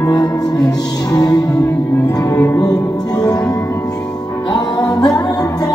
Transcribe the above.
私に戻ってあなた。